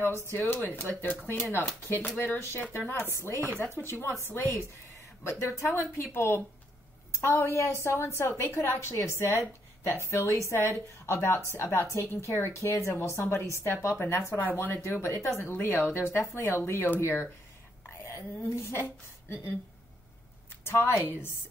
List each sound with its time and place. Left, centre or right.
0.0 s speech: left
3.4 s speech: left
5.2 s speech: left
14.4 s speech: left
14.7 s speech: left
16.9 s speech: left
18.4 s speech: left
20.6 s a woman's voice: left